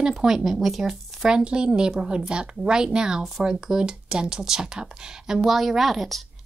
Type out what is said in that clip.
An appointment with your friendly neighborhood vet right now for a good dental checkup. And while you're at it,